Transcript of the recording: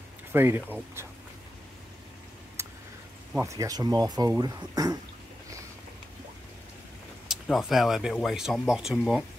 Feed it up. We'll have to get some more food. Got a fairly bit of waste on bottom, but